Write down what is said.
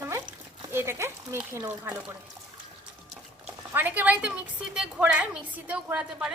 এটাকে মেখে নেবো ভালো করে। অনেকের বাড়িতে মিক্সিতে ঘোরায়, মিক্সিতেও ঘোরাতে পারে।